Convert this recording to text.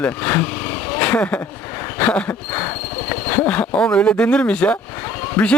Oğlum öyle denirmiş ya. Bir şey.